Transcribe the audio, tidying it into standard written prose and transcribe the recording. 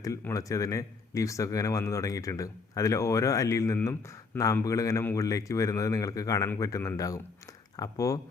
മുളച്ചതിന് ലീവ്സൊക്കെ ഇങ്ങനെ വന്നു തുടങ്ങിയിട്ടുണ്ട്. അതിൽ ഓരോ അല്ലിയിൽ നിന്നും നാമ്പുകൾ ഇങ്ങനെ മുകളിലേക്ക് വരുന്നത് നിങ്ങൾക്ക് കാണാൻ പറ്റുന്നുണ്ടാകും. അപ്പോൾ.